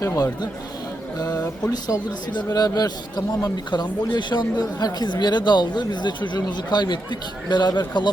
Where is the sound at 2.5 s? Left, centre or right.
Left.